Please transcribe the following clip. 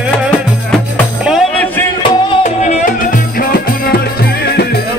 Mavisi mavi kapına.